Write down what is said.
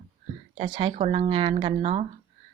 จะใช้คนละงานกันเนาะ